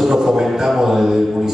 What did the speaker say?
Nosotros fomentamos desde el municipio.